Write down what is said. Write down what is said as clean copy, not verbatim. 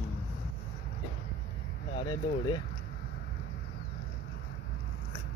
Der er det dårlig.